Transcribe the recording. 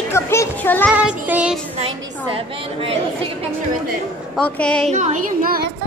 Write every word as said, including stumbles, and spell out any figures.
Take a picture like this. ninety-seven. All right, let's take a picture with it. Okay. No, you know, esto.